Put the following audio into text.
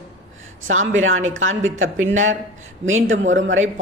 சாம்பிராணி காண்பித்த பின்னர் மீண்டும் ஒரு முறை.